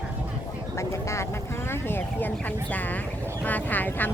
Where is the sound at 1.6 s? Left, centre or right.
Left.